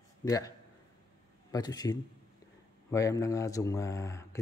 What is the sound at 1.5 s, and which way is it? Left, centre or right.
Speech, centre.